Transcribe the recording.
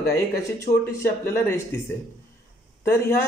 एक अशी छोटीशी आपल्याला रेष दिसेल. तर ह्या